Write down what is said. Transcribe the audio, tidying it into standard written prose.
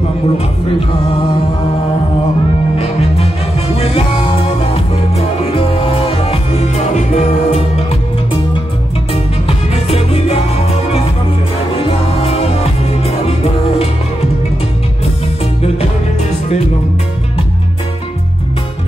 B'an bolo Africa. We love Africa, we love Africa, we love. Me say we love this country, man, we love Africa, we love. The journey is still long.